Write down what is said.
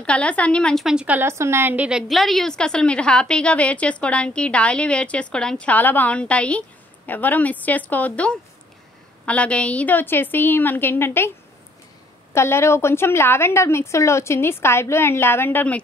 Colours అన్ని మంచి మంచి కలర్స్ ఉన్నాయండి. రెగ్యులర్ యూస్కి అసలు మీరు హ్యాపీగా వేర్ చేసుకోవడానికి, డైలీ వేర్ చేసుకోవడానికి చాలా బాగుంటాయి. ఎవరు మిస్ చేసుకోవద్దు. అలాగే ఇది వచ్చేసి మనకి ఏంటంటే కలర్ కొంచెం లావెండర్ మిక్స్డ్లో వచ్చింది, sky blue and lavender mix.